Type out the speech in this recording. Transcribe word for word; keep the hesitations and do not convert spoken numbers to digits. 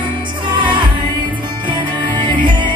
Times can I